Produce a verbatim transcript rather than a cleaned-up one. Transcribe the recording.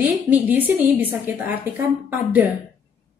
Jadi di sini bisa kita artikan pada.